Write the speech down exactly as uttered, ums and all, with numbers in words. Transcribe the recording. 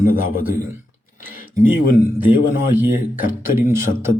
சொன்னதாவது, நீ உன் தேவனாகிய கர்த்தரின் சத்தத்தை.